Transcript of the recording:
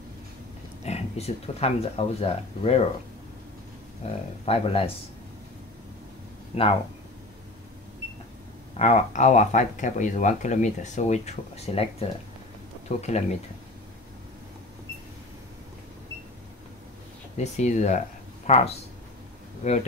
It's 2 times of the real fiber length. Now our fiber cable is 1 kilometer, so we select 2 kilometer. This is the pulse.